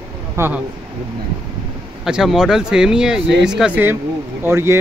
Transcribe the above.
हाँ हाँ, अच्छा मॉडल सेम ही है ये, इसका सेम और ये।